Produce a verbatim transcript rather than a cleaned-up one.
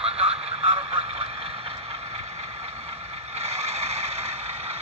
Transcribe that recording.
A doctor out of Brooklyn.